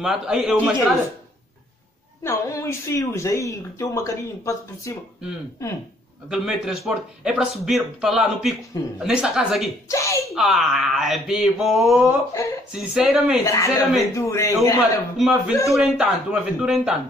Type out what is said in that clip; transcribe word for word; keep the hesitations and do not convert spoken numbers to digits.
Mato. Aí é uma estrada? Que que é isso? Não, uns fios aí, que tem uma carinha que passa por cima. Hum. Hum. Aquele meio de transporte é para subir para lá no pico. Hum. Nessa casa aqui. Ah, people! Sinceramente, Grande sinceramente. aventura, hein? É uma, uma aventura em tanto, uma aventura em tanto.